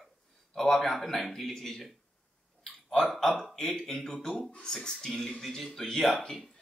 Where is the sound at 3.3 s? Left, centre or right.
Centre.